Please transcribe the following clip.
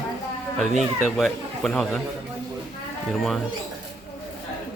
Hari ni kita buat open house lah di rumah.